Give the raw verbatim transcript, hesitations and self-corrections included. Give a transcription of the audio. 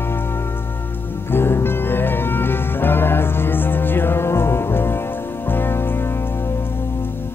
Good that you thought I was just a joke.